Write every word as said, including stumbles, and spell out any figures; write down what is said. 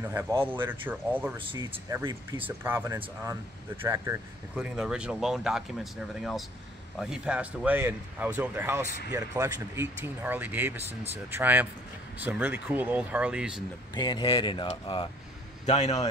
Have all the literature, all the receipts, every piece of provenance on the tractor, including the original loan documents and everything else. Uh, he passed away, and I was over their house. He had a collection of eighteen Harley Davidsons, a Triumph, some really cool old Harleys, and a Panhead and a, a Dyna.